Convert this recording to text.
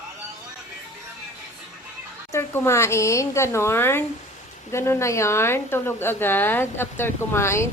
After kumain, ganon. Ganon na yarn, tulog agad. After kumain.